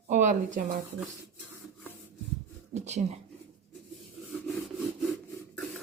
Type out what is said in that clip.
Ovalayacağım arkadaşlar. İçine.